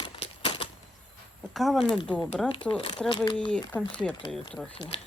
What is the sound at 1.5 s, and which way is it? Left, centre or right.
Speech, centre.